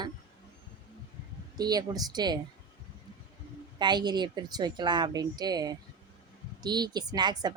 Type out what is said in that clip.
டீயை குடிச்சிட்டு காய்கறியை பிரித்து வைக்கலாம் அப்படின்ட்டு டீக்கு ஸ்நாக்ஸை.